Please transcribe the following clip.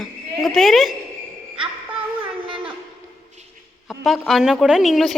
உங்கள் பேர்? அப்பாவும் அண்ணனும். அப்பா அண்ணா கூட நீங்களும்.